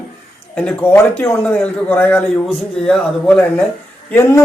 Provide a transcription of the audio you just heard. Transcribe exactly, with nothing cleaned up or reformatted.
അതിന്റെ ക്വാളിറ്റി കൊണ്ട് നിങ്ങൾക്ക് കുറേ കാലം യൂസും ചെയ്യാം. അതുപോലെ തന്നെ എന്നും.